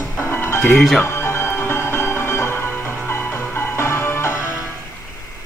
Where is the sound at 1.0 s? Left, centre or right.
Left.